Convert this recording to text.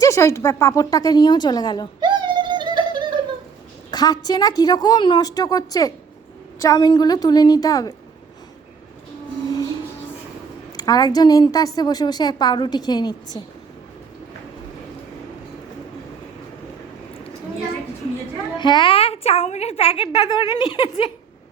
ওই পাঁপড়টাকে নিয়েও চলে গেল। খাচ্ছে না, কীরকম নষ্ট করছে। চাউমিনগুলো তুলে নিতে হবে। আর একজন এনতে আসছে, বসে বসে পাউরুটি খেয়ে নিচ্ছে। হ্যাঁ, চাউমিনের প্যাকেটটা ধরে নিয়েছে।